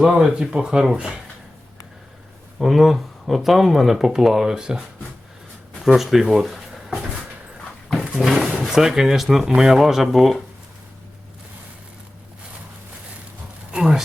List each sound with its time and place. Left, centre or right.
0.0 s speech: centre
2.6 s speech: centre
5.8 s speech: centre
7.9 s a sound: centre
8.7 s speech: centre
13.7 s a sound: centre